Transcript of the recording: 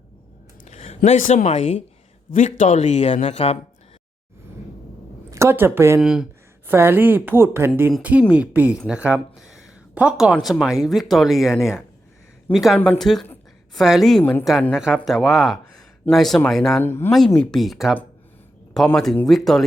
ในสมัย วิกตอเรียนะครับ ก็จะเป็น fairy ภูตแผ่นดินที่มีปีกนะครับ เพราะก่อนสมัยวิกตอเรียเนี่ย มีการบันทึก fairy เหมือนกันนะครับ แต่ว่าในสมัยนั้นไม่มีปีกครับ พอมาถึงวิกตอเรีย